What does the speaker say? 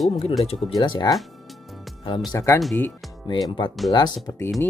Mungkin udah cukup jelas ya. Kalau misalkan di MIUI 14 seperti ini.